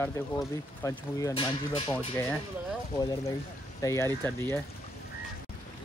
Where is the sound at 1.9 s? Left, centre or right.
Centre.